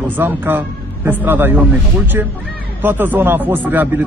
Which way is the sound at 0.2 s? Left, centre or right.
Right.